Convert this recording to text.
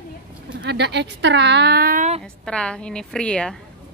Ada ekstra. Ekstra, ini free ya.